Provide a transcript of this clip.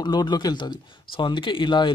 లోడ్లోకి వెళ్తుంది. సో అందుకే ఇలా.